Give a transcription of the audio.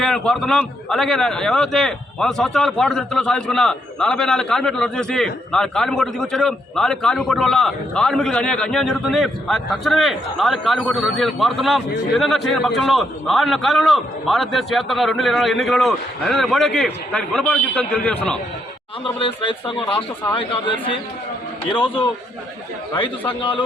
కోరుతున్నాం. అలాగే ఎవరైతే 100 సంవత్సరాల పోరాట చరిత్రలో సాధించుకున్న 44 కార్మికులు రద్దు చేసి 4 కార్మిక కోట్లు దిగొచ్చారు. 4 కార్మిక కోట్ల వల్ల కార్మికులకు అనేక అన్యాయం జరుగుతుంది. ఆ తక్షణమే 4 కార్మిక కోట్లు రద్దు చేయాలని కోరుతున్నాం. ఈ విధంగా చేయని పక్షంలో రానున్న కాలంలో భారతదేశ వ్యాప్తంగా 2024 ఎన్నికలలో నరేంద్ర మోడీకి దాని గుణపాఠం చెప్తామని తెలియజేస్తున్నాం. ఆంధ్రప్రదేశ్ రైతు సంఘం రాష్ట్ర సహాయ కార్యదర్శి. ఈరోజు రైతు సంఘాలు.